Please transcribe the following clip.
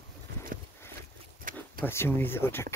Pa ćemo iza odžaka.